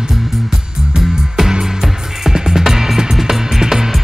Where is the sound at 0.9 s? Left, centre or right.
Centre.